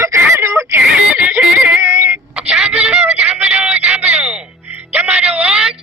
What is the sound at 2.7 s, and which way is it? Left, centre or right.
Music, right.